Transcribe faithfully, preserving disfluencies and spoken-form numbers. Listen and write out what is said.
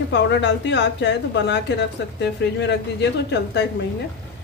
Powder डालती हूँ, आप चाहे तो बना के रख सकते हैं, फ्रिज में रख दीजिए तो चलता है एक महीने।